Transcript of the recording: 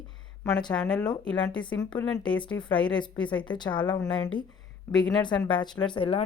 మన ఛానల్లో ఇలాంటి simple and tasty fry recipes అయితే చాలా ఉన్నాయండి. Beginners and bachelors ఎలా